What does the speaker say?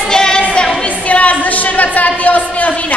Se umístila ZŠ 28. října.